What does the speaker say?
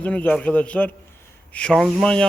Gördünüz arkadaşlar. Şanzıman.